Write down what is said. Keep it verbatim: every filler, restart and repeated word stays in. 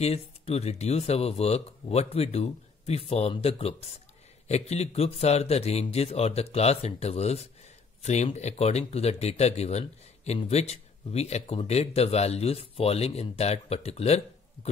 Case, to reduce our work, what we do, we form the groups. Actually, groups are the ranges or the class intervals framed according to the data given, in which we accommodate the values falling in that particular group.